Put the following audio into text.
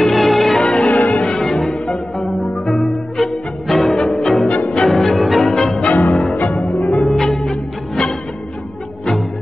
(no speech)